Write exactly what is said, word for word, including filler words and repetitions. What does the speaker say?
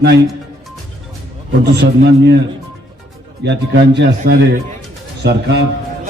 नाही, परंतु सन्माननीय या ठिकाणचे असणारे सरकार.